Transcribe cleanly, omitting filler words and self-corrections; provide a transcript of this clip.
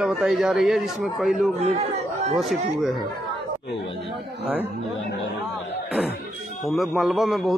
बताई जा रही है जिसमें कई लोग मृत घोषित हुए हैं। मलबा में बहुत।